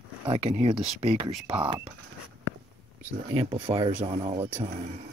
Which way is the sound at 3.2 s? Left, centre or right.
Right.